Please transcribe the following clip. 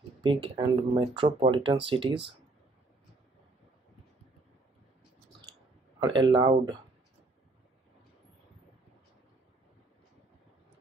Big and metropolitan cities are allowed.